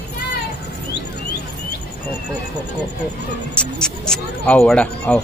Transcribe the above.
आओ वड़ा आओ।